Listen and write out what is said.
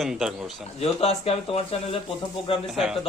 নির্ধারণ করছেন? যেহেতু আজকে আমি তোমার চ্যানেলে প্রথম প্রোগ্রাম দিচ্ছি, একটা।